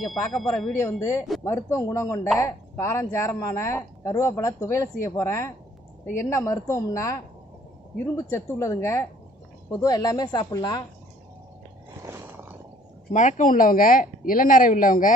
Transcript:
இங்கே பார்க்க போகிற வீடியோ வந்து மருத்துவம் குணம் கொண்ட காரஞ்சாரமான கருவேப்பிலை துவையல் செய்ய போகிறேன். இது என்ன மருத்துவம்னா இரும்பு சத்து உள்ளதுங்க. பொதுவாக எல்லாமே சாப்பிட்லாம். மழக்கம் உள்ளவங்க, இளநரை உள்ளவங்க.